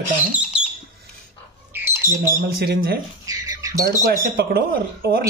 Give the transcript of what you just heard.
हूँ। ये normal syringe है। बर्ड को ऐसे पकड़ो और।